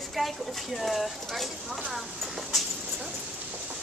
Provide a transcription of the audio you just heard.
Even kijken of je... Waar zit Hanna?